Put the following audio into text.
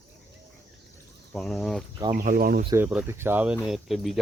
પણ કામ હલવાનું છે, પ્રતીક્ષા આવે ને એટલે બીજા.